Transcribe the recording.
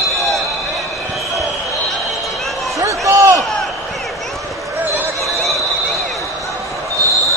Circle!